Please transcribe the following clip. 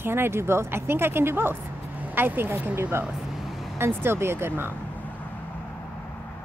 Can I do both? I think I can do both. I think I can do both and still be a good mom.